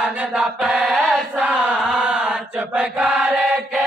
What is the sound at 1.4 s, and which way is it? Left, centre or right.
Chant, right.